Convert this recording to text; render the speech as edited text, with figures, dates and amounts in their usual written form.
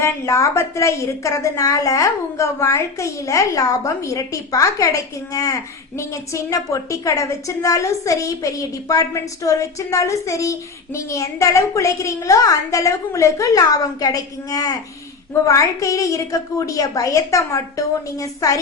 லாபத்துல இருக்கிறதுனால உங்க வாழ்க்கையில லாபம் இரட்டிப்பா கிடைக்குங்க. நீங்க சின்ன பொட்டி கடை வச்சிருந்தாலும் சரி, பெரிய டிபார்ட்மெண்ட் ஸ்டோர் வச்சிருந்தாலும் சரி, நீங்க எந்த அளவுக்கு உழைக்கிறீங்களோ அந்த அளவுக்கு உங்களுக்கு லாபம் கிடைக்குங்க. உங்க வாழ்க்கையில இருக்கக்கூடிய பயத்தை மட்டும் நீங்க சரி.